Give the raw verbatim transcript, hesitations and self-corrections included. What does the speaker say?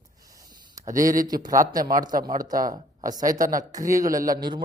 ಅದೇ ರೀತಿ ಪ್ರಾರ್ಥನೆ ಮಾಡ್ತಾ ಮಾಡ್ತಾ ಆ ಸೈತಾನ ಕ್ರಿಯೆಗಳೆಲ್ಲ ನಿರ್ಮೂಲ.